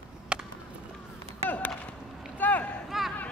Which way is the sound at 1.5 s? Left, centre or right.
Left.